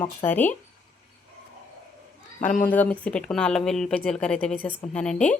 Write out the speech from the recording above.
ఒకసారి. మనం ముందుగా మిక్సీ పెట్టుకున్న అల్లం వెల్లుల్లిపాయ జీలకర్ర అయితే వేసేసుకుంటున్నానండి.